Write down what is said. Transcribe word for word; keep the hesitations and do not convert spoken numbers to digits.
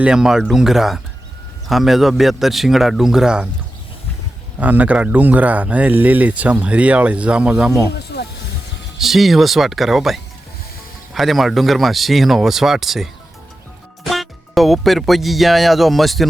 માળ ડુંગરા, સામે જો બે તરસિંગડા ડુંગરા, આ નકરા ડુંગરા ને એ લીલી છમ હરિયાળી, જામો જામો. સિંહ વસવાટ કરે હો ભાઈ, હાલેમાળ ડુંગરમાં સિંહનો વસવાટ છે. તો ઉપર પગી ગયા. અહીંયા જો મસ્તીનો.